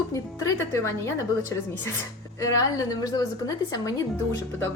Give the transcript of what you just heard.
Наступні три татуювання я набила через місяць. Реально неможливо зупинитися, мені дуже подобається.